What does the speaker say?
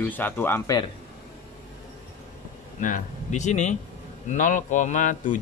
Ampere. Nah, di sini 0,7.